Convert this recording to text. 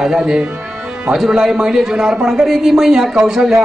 राजाले हजुरलाई मैले जुन अर्पण गरेकी मैया कौशल्या।